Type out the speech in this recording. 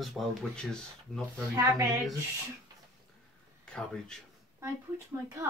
As well, which is not very handy, is it? Cabbage. I put my car.